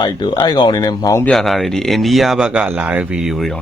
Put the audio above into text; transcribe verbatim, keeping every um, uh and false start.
တို့အဲ့ကောင်တွေနဲ့မောင်းပြထားတဲ့ဒီအိန္ဒိယဘက်ကလာတဲ့ဗီဒီယိုတွေတော့။